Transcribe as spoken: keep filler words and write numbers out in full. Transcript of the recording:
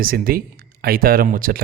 చేసింది ఐతారం ముచ్చట్ల.